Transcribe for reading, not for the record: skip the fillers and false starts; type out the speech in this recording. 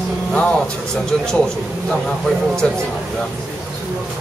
然后请神尊做主，让他恢复正常这样。